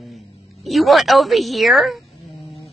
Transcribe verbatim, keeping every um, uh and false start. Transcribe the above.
You want over here?